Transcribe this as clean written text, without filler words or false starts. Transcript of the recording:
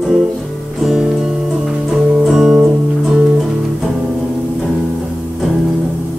(no speech)